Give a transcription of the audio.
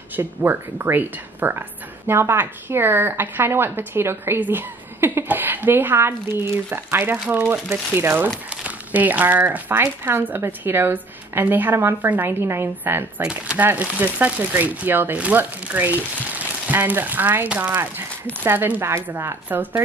Should work great for us. Now back here, I kind of went potato crazy. They had these Idaho potatoes. They are 5 pounds of potatoes and they had them on for 99 cents. Like, that is just such a great deal. They look great. And I got 7 bags of that. So